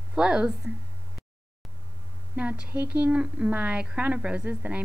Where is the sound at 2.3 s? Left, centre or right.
Right.